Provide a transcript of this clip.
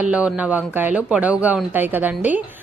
ఉన్న వంకాయలు పొడవుగా ఉంటాయి కదండి.